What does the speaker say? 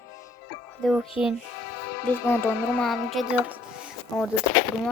Hadi bakayım. Biz bunu dondurma amca diyor. Orada dondurma.